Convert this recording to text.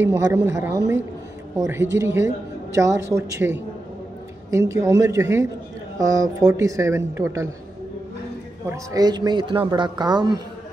मुहर्रमुल हराम में और हिजरी है 406। इनकी उम्र जो है 47 टोटल। और इस एज में इतना बड़ा काम।